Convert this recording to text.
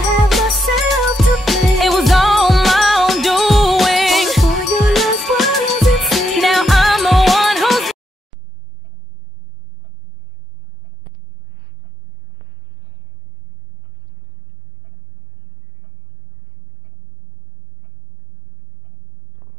Have myself to blame. It was all my own doing. For your love was insane. Now I'm the one who's.